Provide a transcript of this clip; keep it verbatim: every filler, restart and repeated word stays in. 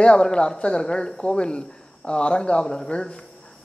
அவர்கள் அர்ச்சகர்கள், கோவில் அறங்காவலர்கள்.